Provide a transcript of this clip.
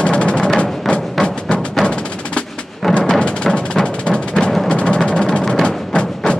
(no speech)